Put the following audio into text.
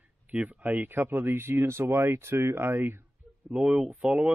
Give a couple of these units away to a loyal follower.